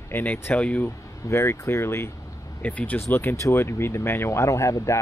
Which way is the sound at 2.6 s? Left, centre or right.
Left.